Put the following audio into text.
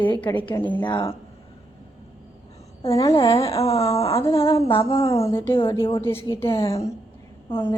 கிடைக்கும் இல்லைங்களா? அதனால தான் பாபா வந்துட்டு டிவோட்டிஸ் கிட்ட வந்து.